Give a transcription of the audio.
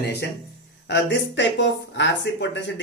This type of RC potential.